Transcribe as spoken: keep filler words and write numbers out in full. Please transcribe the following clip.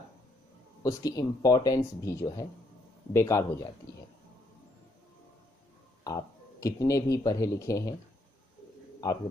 उसकी इम्पोर्टेंस भी जो है बेकार हो जाती है। आप कितने भी पढ़े लिखे हैं, आपके।